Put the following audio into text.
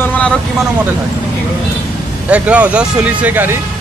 আৰু কিমানৰ মডেল হয়? 11,000 চলিছে গাড়ী।